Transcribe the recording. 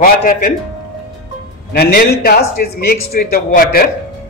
What happened? The nail dust is mixed with the water.